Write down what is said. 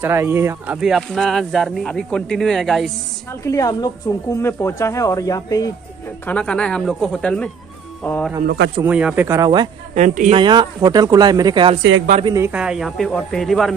चला ये अभी अपना जर्नी अभी कंटिन्यू है गाइस। फिलहाल के लिए हम लोग चुंगकुम में पहुंचा है और यहाँ पे ही खाना खाना है हम लोग को होटल में। और हम लोग का चुमो यहाँ पे करा हुआ है। एंड नया होटल खुला है, मेरे ख्याल से एक बार भी नहीं खाया है यहाँ पे और पहली बार।